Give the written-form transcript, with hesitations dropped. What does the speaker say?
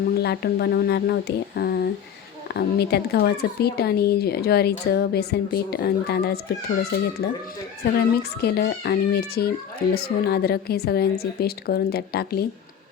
मग लाटून बनवणार नव्हते. मी त्यात गव्हाचं पीठ आणि ज्वारीचं बेसन पीठ आणि तांदळाचं पीठ थोडंसं घेतलं, सगळं मिक्स केलं आणि मिरची, लसूण, अद्रक हे सगळ्यांची पेस्ट करून त्यात टाकली.